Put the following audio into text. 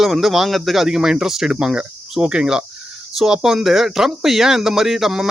வந்து வாங்குறதுக்கு அதிகமாக இன்ட்ரெஸ்ட் எடுப்பாங்க. ஸோ ஓகேங்களா? ஸோ அப்போ வந்து ட்ரம்ப் ஏன் இந்த மாதிரி நம்ம